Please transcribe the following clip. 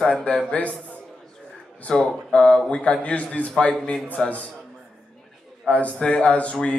And their vests. So we can use these 5 minutes as we.